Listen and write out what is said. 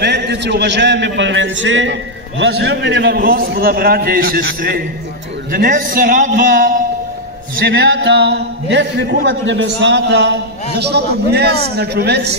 Съветници, уважаеми първенци, възлюбени в Господа братя и сестри, днес се радва земята, днес ликуват небесата, защото днес на човеците